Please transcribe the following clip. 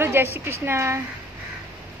Jai Shri Krishna.